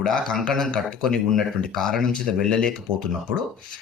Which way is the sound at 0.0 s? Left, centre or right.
Centre.